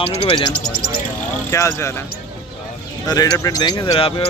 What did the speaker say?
भाईजान, क्या हाल चाल है? रेट अपडेट देंगे ज़रा आपके।